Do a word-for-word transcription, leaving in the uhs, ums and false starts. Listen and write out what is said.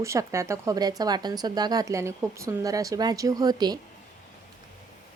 शकता. आता खोबऱ्याचं वाटणसुद्धा घातल्याने खूप सुंदर अशी भाजी होते.